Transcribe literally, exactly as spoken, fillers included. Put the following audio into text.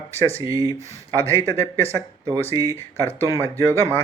అధైతదప్యశక్తోసి కర్తుం మద్యోగమా.